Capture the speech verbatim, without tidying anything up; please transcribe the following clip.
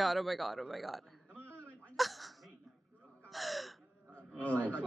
God, oh my god, oh my god. Oh.